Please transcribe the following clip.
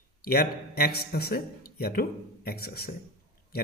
ইয়াত এক্স আছে, ইয়াতো এক্স আছে।